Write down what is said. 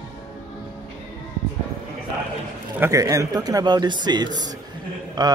Okay, and talking about the seats,